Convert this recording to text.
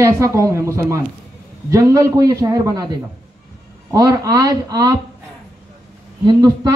ऐसा कौम है मुसलमान, जंगल को ये शहर बना देगा। और आज आप हिंदुस्तान।